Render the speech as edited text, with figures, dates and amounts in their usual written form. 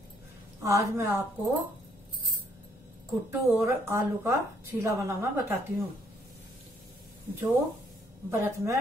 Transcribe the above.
आज मैं आपको कुट्टू और आलू का चीला बनाना बताती हूँ, जो व्रत में।